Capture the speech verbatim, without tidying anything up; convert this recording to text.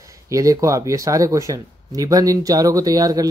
ये देखो आप, ये सारे क्वेश्चन निबंध इन चारों को तैयार कर।